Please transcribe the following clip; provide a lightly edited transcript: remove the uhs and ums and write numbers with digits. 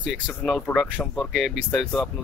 Exceptional product সম্পর্কে বিস্তারিত আপনাদের।